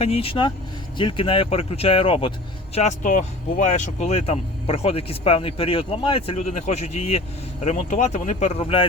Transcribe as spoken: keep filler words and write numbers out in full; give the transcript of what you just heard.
Механічна, тільки нею переключає робот. Часто буває, що коли там приходить якийсь певний період, ламається, люди не хочуть її ремонтувати, вони переробляють.